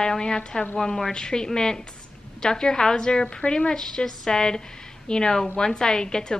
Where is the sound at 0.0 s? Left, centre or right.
Left.